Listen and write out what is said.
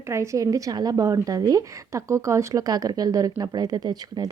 Try చేయండి, చాలా బాగుంటుంది. తక్కువ కాస్ట్లో కాకరకాయలు దొరికినప్పుడు అయితే తెచ్చుకునేది.